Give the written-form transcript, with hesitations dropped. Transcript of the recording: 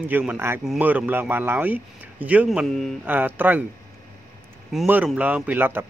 យើងមិនអាចមើលរំលងបានឡើយ។ យើងមិនត្រូវមើលរំលងពីលទ្ធ